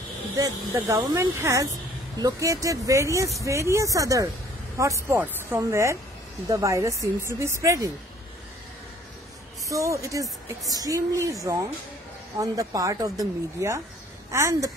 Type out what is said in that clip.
The government has located various other hotspots from where the virus seems to be spreading. So it is extremely wrong on the part of the media and the